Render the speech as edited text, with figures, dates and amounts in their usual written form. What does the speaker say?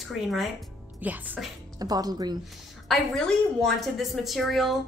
Green, right? Yes. Okay. A bottle green. I really wanted this material.